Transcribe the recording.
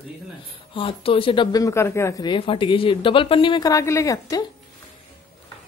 हाँ तो इसे डब्बे में करके रख रही है, फट गई। डबल पन्नी में करा के लेके आते हैं।